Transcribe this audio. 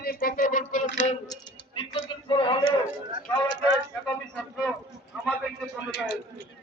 পদার্পণ করেছেন। দীর্ঘদিন পর হলেও তাও মেধাবী ছাত্র আমাদেরকে বলে দেয়।